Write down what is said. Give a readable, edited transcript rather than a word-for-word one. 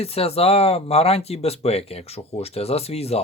За гарантії безпеки, якщо хочете, за свій захист.